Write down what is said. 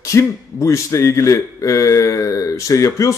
Kim bu işle ilgili şey yapıyorsa.